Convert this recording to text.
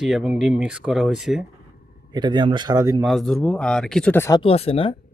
এবং ডিম মিক্স করা হয়েছে। এটা দিয়ে আমরা সারাদিন মাছ ধরবো। আর কিছুটা ছাতু আছে না?